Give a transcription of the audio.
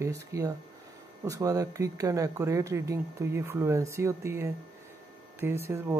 पेश किया। उसके बाद है quick and accurate reading, तो ये फ्लुएंसी होती है, तेज़ तेज़।